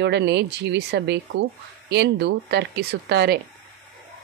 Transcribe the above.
ಜೀವಿಸಬೇಕು ಎಂದು ತರ್ಕಿಸುತ್ತಾರೆ.